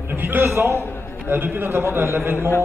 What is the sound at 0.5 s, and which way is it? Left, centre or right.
Speech, right.